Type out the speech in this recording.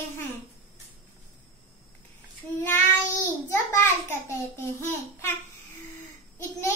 हैं। नाई जो बाल कटाते हैं। इतने।